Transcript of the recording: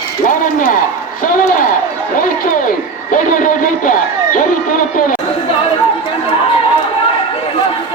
Ramanna Savala right right right right.